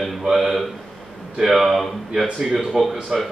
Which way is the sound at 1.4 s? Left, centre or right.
Centre.